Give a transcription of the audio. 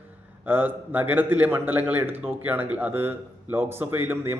നഗരത്തിലെ മണ്ഡലങ്ങളെ എടുത്തു നോക്കുകയാണെങ്കിൽ അത് ലോക്സഭയിലും